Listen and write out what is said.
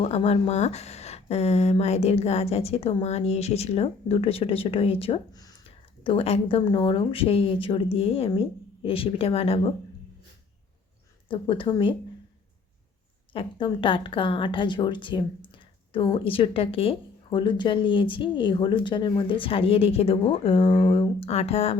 আমার মায়েদের গাছ আছে, তো মা নিয়ে এসেছিলো দুটো ছোটো ছোটো এঁচোড়। তো একদম নরম সেই এঁচোড় দিয়েই আমি রেসিপিটা বানাবো। তো প্রথমে একদম টাটকা আঠা ঝরছে, তো এঁচোড়টাকে হলুদ জল নিয়েছি, এই হলুদ জলের মধ্যে ছাড়িয়ে রেখে দেবো। আঠা।